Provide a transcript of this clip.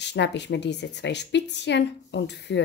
Schnappe ich mir diese zwei Spitzchen und führe